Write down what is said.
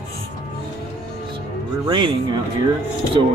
So we're raining out here. So